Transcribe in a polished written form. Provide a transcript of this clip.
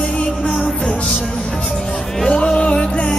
Take my wishes, your.